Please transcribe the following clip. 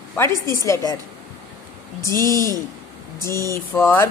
What is this letter? G. G for